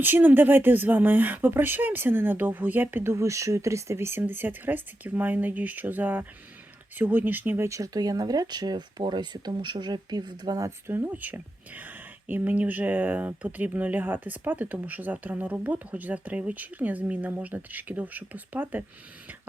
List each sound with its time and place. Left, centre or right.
0.0 s speech: right
7.7 s speech: right
10.6 s speech: right